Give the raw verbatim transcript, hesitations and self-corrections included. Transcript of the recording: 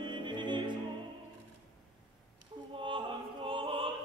Quanto.